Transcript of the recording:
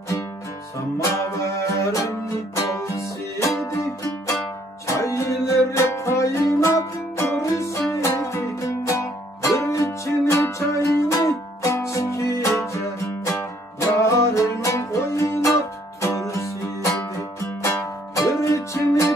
Samaverim olsaydı, çayları kaynap dursaydı, bir içini çayını içkice, yarını oynap dursaydı. Bir içini.